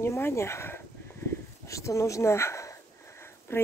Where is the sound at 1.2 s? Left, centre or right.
Left.